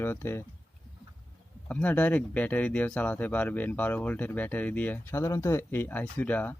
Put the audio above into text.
আপনার direct battery দিয়েও চালাতে পারবেন, 12 ভোল্টের ব্যাটারি দিয়ে। সাধারণত এই আইসিটা।